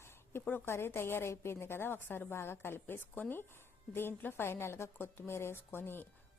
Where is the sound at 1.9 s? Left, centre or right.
Left.